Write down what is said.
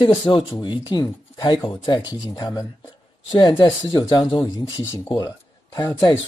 这个时候，主一定开口再提醒他们。虽然在19章中已经提醒过了，他要再。